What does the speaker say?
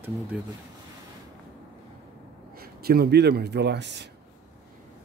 Tem meu dedo ali. Aqui no Bilha, violácea.